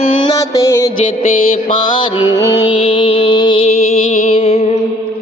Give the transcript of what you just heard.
জান্নাতে যেতে পারি।